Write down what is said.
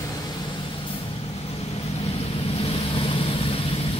(no speech)